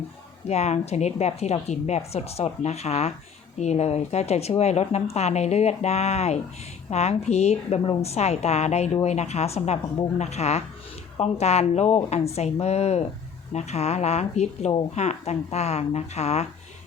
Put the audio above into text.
อย่างชนิดแบบที่เรากินแบบสดๆนะคะ นี่เลยก็จะช่วยลดน้ำตาลในเลือดได้ ล้างพิษบำรุงสายตาได้ด้วยนะคะสำหรับผักบุ้งนะคะ ป้องกันโรคอัลไซเมอร์นะคะ ล้างพิษโลหะต่างๆนะคะ